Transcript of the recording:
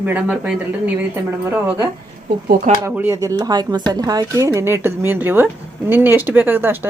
Madam ಅವ್ರು ಬಂದ್ರಲ್ರಿ, Nivedita madam ಅವರು. ಅವಾಗ ಉಪ್ಪು, ಖಾರ, ಹುಳಿ ಅದೆಲ್ಲ ಹಾಕಿ, ಮಸಾಲೆ ಹಾಕಿ ನೆನೆ ಇಟ್ಟದ ಮೀನು ರೀ ಇವು. ನಿನ್ನೆ ಎಷ್ಟು ಬೇಕಾಗುತ್ತೆ ಅಷ್ಟು.